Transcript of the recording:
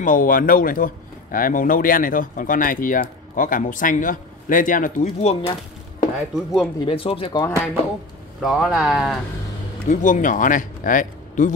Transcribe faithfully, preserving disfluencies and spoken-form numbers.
Màu nâu này thôi. Đấy, màu nâu đen này thôi. Còn con này thì có cả màu xanh nữa. Lên cho em là túi vuông nhá. Đấy, túi vuông thì bên shop sẽ có hai mẫu. Đó là túi vuông nhỏ này. Đấy, túi